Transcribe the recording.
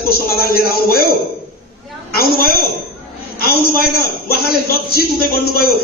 समाधान लिएर आउनुभयो? आउनुभयो? आउनु भएन। उहाँले लज्जित हुँदै भन्नुभयो।